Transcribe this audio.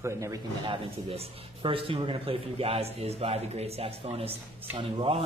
Putting everything they have into this. First tune we're going to play for you guys is by the great saxophonist Sonny Rollins.